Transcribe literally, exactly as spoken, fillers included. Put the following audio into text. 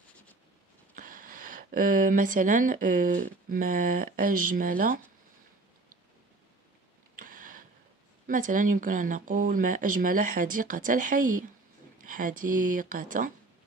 مثلا ما أجمل، مثلا يمكن أن نقول ما أجمل حديقة الحي، حديقة.